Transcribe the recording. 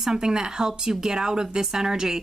Something that helps you get out of this energy.